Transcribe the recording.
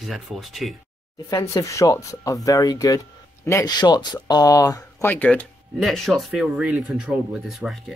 ZForce 2. Defensive shots are very good. Net shots are quite good. Net shots feel really controlled with this racket.